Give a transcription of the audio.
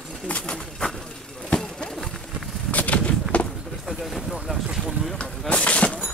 Non, là, sur le mur.